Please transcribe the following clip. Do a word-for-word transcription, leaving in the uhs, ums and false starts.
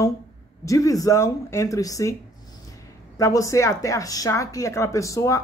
divisão entre si, para você até achar que aquela pessoa